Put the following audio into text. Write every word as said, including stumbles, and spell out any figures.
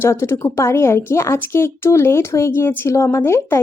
যতটুকু পারি আর কি। আজকে একটু লেট হয়ে গিয়েছিল আমাদের, তাই।